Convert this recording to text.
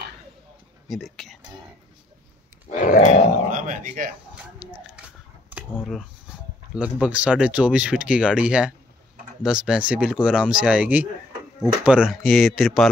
ये देखिए, और लगभग 24.5 फीट की गाड़ी है। 10 भैंसें बिल्कुल आराम से आएगी। ऊपर ये तिरपाल।